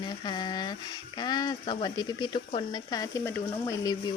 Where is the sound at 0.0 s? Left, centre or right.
Centre.